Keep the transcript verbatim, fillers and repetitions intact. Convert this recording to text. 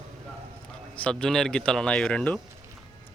Sub junior గీతలు అన్న ఇవి రెండు.